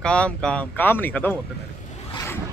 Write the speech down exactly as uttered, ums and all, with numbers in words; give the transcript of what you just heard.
काम काम काम नहीं खत्म होते मेरे।